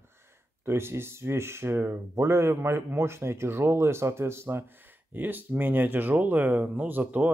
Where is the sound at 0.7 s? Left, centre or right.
Right.